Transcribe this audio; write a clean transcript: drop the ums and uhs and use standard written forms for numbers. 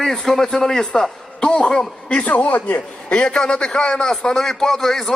Українського націоналіста духом і сьогодні, і яка надихає нас на нові подвиги.